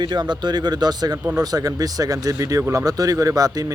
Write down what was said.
Video আমরা তৈরি করি 10 second, 15 second, 20 second যে ভিডিওগুলো আমরা তৈরি করি বা 3।